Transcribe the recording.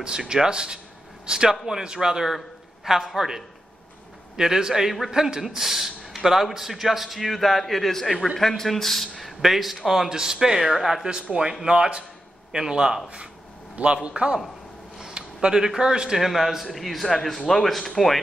Would suggest step one is rather half-hearted. It is a repentance, but I would suggest to you that it is a repentance based on despair at this point, not in love. Love will come. But it occurs to him as he's at his lowest point.